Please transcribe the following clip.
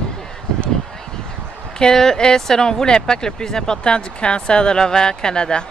Quel est, selon vous, l'impact le plus important du cancer de l'ovaire Canada?